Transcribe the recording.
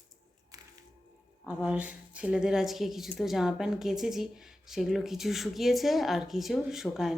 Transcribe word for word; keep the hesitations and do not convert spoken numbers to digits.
আবার ছেলেদের আজকে কিছু তো জামা প্যান্ট কেচেছি, সেগুলো কিছু শুকিয়েছে আর কিছু শুকায়নি।